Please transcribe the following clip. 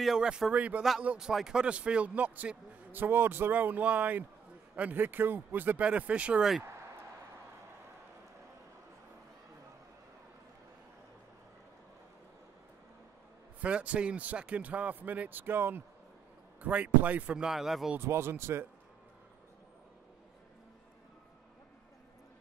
Referee, but that looks like Huddersfield knocked it towards their own line, and Hiku was the beneficiary. 13 second half minutes gone. Great play from Niall Evalds, wasn't it?